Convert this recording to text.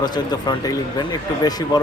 14 ফন্টেই লিখবেন, একটু বেশি বড়।